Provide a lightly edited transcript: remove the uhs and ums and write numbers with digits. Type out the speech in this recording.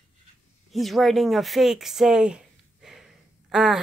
He's writing a fake, say,